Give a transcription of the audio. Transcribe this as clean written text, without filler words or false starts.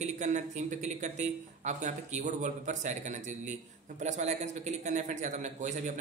Click करना है। Theme पे क्लिक करते ही आपको यहाँ पे keyboard wallpaper set करना है। जल्दी प्लस वाले आइकन पे क्लिक करना है फ्रेंड्स, या तो अपने कोई सा भी अपना।